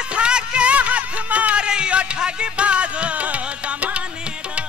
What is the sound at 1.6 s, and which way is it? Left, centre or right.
Music, right.